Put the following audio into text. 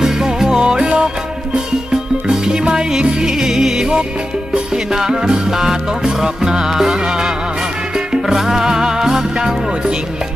โกลก พี่ไม่ขี้หก ให้น้ำตาตกหรอกนา รักเจ้าจริง